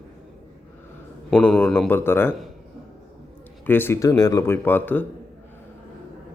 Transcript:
ஓனரோட நம்பர் தரேன். பேசிவிட்டு நேரில் போய் பார்த்து.